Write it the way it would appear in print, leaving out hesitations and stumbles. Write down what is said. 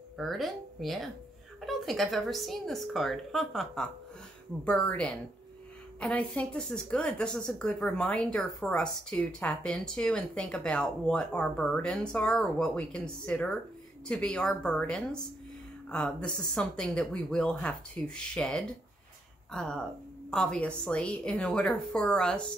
Burden? Yeah. I don't think I've ever seen this card. Ha ha ha. Burden. And I think this is good. This is a good reminder for us to tap into and think about what our burdens are or what we consider to be our burdens. This is something that we will have to shed, obviously, in order for us